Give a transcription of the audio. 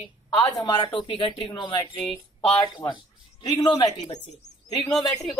आज हमारा टॉपिक है trigonometry part 1। Trigonometry बच्चे, ट्रिग्नोमेट्री।